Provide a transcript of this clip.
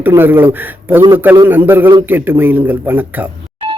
ஓட்டுநர்களும் பொதுமக்களும் நண்பர்களும் கேட்டு மகிழுங்கள். வணக்கம்.